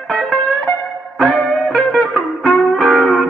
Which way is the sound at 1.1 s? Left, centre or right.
Centre.